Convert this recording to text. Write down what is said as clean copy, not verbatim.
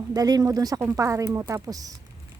Dalhin mo dun sa kumpare mo tapos.